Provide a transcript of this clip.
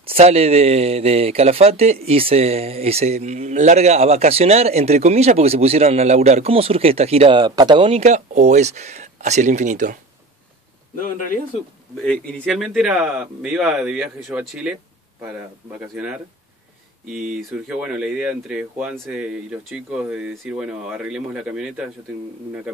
Sale de Calafate y se larga a vacacionar, entre comillas, porque se pusieron a laburar. ¿Cómo surge esta gira patagónica o es hacia el infinito? No, en realidad inicialmente me iba de viaje yo a Chile para vacacionar y surgió, bueno, la idea entre Juanse y los chicos de decir, bueno, arreglemos la camioneta. Yo tengo una